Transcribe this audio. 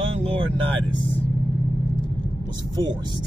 Young Laurinaitis was forced.